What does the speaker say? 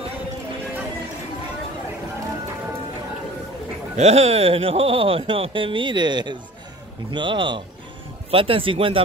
No, no me mires. No. Faltan 50.